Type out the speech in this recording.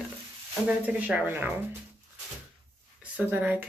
I'm gonna take a shower now so that I can.